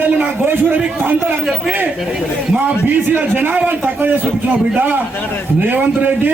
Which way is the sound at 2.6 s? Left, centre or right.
Right.